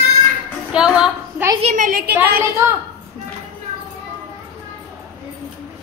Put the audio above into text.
क्या हुआ? गाइस ये मैं लेके जा रही हूँ। तो।